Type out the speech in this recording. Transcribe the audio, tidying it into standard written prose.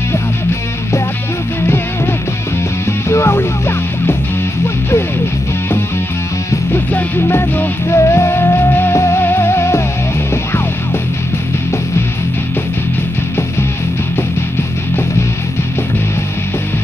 Just back to this. You only got one feeling, the sentimental day.